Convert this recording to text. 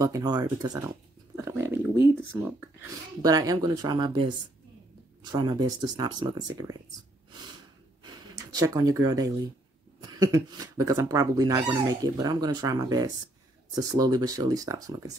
Fucking hard because I don't have any weed to smoke. But I am going to try my best to stop smoking cigarettes. Check on your girl daily because I'm probably not going to make it, but I'm going to try my best to slowly but surely stop smoking.